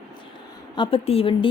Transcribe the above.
അപ്പോൾ തീവണ്ടി.